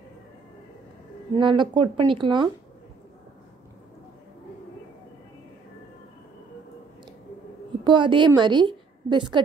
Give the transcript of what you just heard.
நல்லா கோட் பண்ணிக்கலாம். இப்போது அதே மாதிரி பிஸ்கட்.